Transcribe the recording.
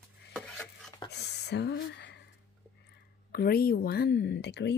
So, gray one, the gray.